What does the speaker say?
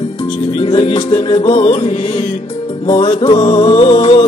Че винаги ще ме боли моето.